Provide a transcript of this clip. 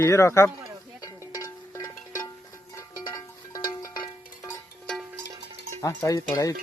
ดีหรอกครับ อ่ะใส่ตัวใด